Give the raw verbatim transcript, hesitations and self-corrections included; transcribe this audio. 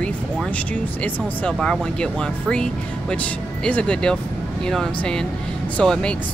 Reef orange juice. It's on sale, buy one, get one free, which is a good deal, you know what I'm saying? So it makes